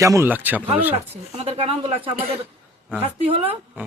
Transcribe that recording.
কেমন লাগছে আপনাদের? ভালো লাগছে, আমাদের আনন্দ লাগছে। আমাদের শাস্তি হলো।